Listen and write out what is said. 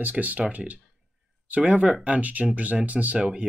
Let's get started. So we have our antigen presenting cell here.